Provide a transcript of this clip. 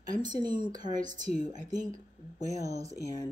I'm sending cards to, I think, Wales and